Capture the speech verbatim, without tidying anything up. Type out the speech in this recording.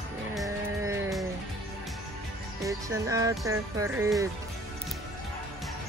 Yay! It's an otter, Farid.